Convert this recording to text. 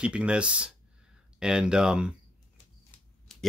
Keeping this. And